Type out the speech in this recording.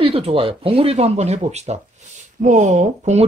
봉우리도 좋아요. 봉우리도 한번 해봅시다. 뭐 봉우리.